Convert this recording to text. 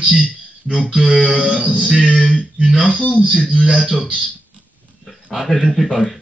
Donc, c'est une info ou c'est de l'intox? Ah, ça, je ne sais pas.